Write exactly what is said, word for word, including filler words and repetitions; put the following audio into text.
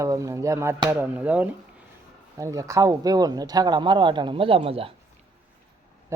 એમને જેમ હાથ ધારો એમને જાવ નહીં, કારણ કે ખાવું પીવું ને ઠેકડા મારવા અટાણે મજા મજા.